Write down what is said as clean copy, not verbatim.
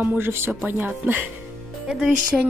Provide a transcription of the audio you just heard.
Вам уже все понятно. Следующая.